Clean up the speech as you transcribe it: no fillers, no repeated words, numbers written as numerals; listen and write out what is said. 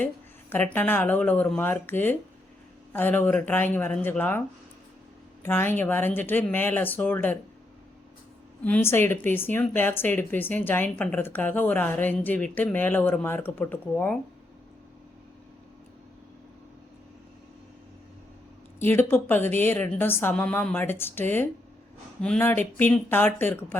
கரெக்டான அளவில் ஒரு மார்க்கு, அதில் ஒரு டிராயிங் வரைஞ்சிக்கலாம். டிராயிங்கை வரைஞ்சிட்டு மேலே ஷோல்டர் முன் சைடு பீஸையும் பேக் சைடு பீஸையும் ஜாயின் பண்ணுறதுக்காக ஒரு அரை இன்ச்சு விட்டு மேலே ஒரு மார்க்கு போட்டுக்குவோம். இடுப்பு பகுதியை ரெண்டும் சமமாக மடிச்சுட்டு முன்னாடி பின் டாட் இருக்குது.